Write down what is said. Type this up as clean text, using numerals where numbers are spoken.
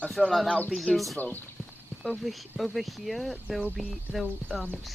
I feel like that would be useful. Over here there will be.